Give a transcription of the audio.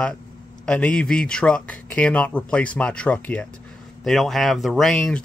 An EV truck cannot replace my truck yet. They don't have the range.